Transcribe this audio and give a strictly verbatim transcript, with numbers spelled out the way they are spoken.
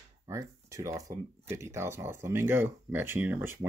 All right, two dollar fifty thousand dollar flamingo, matching your numbers one.